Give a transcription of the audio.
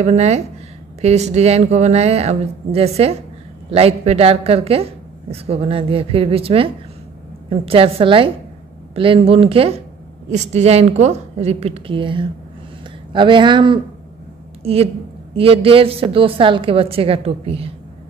बनाए, फिर इस डिज़ाइन को बनाए। अब जैसे लाइट पे डार्क करके इसको बना दिया। फिर बीच में हम 4 सिलाई प्लेन बुन के इस डिज़ाइन को रिपीट किए हैं। अब यहाँ हम ये 1.5 से 2 साल के बच्चे का टोपी है।